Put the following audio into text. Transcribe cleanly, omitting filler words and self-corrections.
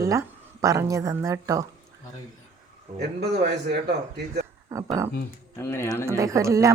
എല്ലാം പറഞ്ഞു തന്നു കേട്ടോ. 80 വയസ്സ് കേട്ടോ ടീച്ചർ. അപ്പം അങ്ങനെയാണ്. അദ്ദേഹം എല്ലാം.